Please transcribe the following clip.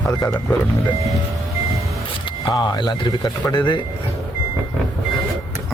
அதுக்காக தான், வேறு ஒன்றும் இல்லை. எல்லாம் திருப்பி கட்டுப்படுது.